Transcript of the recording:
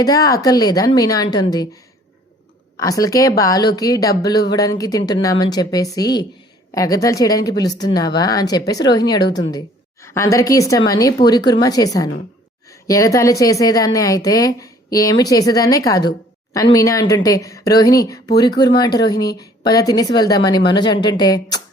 ఆకలి లేదా అని మీనా అంటుంది. అసలుకే బాలుకి డబ్బులు ఇవ్వడానికి తింటున్నామని చెప్పేసి ఎగతాళి చేయడానికి పిలుస్తున్నావా అని చెప్పేసి రోహిణి అడుగుతుంది. అందరికీ ఇష్టమని పూరి కుర్మా చేశాను, ఎగతాళి చేసేదాన్నే అయితే ఏమి చేసేదాన్నే కాదు అని మీనా అంటుంటే, రోహిణి పూరి కుర్మా అంటే రోహిణి పద తినేసి వెళ్దామని మనోజ్ అంటుంటే,